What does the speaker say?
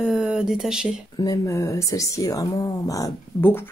détachée. Même celle-ci est vraiment beaucoup plus.